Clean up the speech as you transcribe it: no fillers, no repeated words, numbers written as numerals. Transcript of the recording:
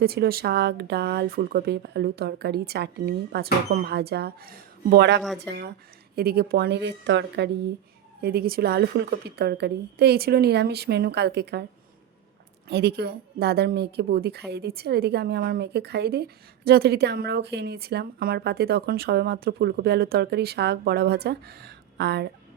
ছিল শাক, ডাল, ফুলকপি আলু তরকারি, চাটনি, 5 রকম ভাজা, বড়া ভাজা, এদিকে পনিরের তরকারি, এদিকে ছিল আলু ফুলকপির তরকারি। তো এই ছিল নিরামিষ মেনু কালকেকার। এদিকে দাদার মেয়েকে বৌদি খাইয়ে দিচ্ছে, আর এদিকে আমি আমার মেয়েকে খাইয়ে দিয়ে যথারীতি আমরাও খেয়ে নিয়েছিলাম। আমার পাতে তখন সবেমাত্র ফুলকপি আলুর তরকারি, শাক, বড়া ভাজা আর।